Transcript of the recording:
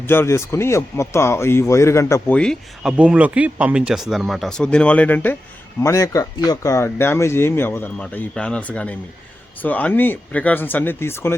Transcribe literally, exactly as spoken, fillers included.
Observe చేసుకుని మొత్తం ఈ వైర్ గంట పోయి ఆ భూమిలోకి పంపించేస్తుంది అనమాట. సో దీనివల్ల ఏంటంటే మన యొక్క ఈ యొక్క డ్యామేజ్ ఏమీ అవ్వదు అనమాట, ఈ ప్యానల్స్ కానీ ఏమి. సో అన్ని ప్రికాషన్స్ అన్నీ తీసుకుని.